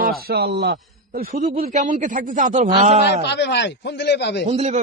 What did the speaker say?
মাশাআল্লাহ। তাহলে সুযোগ বুঝে কেমন কি থাকতেছে আতর ভাই? আচ্ছা ভাই, পাবে ভাই, ফোন দিলেই পাবে। ফোন দিলে।